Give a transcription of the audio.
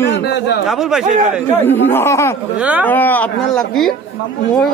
Double পাইছে এইফালে। আপোনাৰ লাকি মই।